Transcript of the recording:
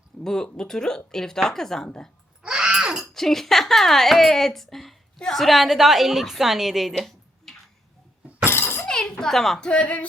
Bu turu Elif Doğa kazandı. Çünkü evet. Süren de daha 52 saniyedeydi. Elif Tamam. Tövbe.